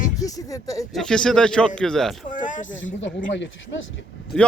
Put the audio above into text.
İkisi de çok İkisi de çok güzel. Bizim burada hurma yetişmez ki.